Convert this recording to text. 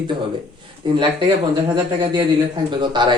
দিতে হবে। 3 লাখ থেকে 50,000 টাকা দিয়ে দিলে থাকবে কত? 2.5।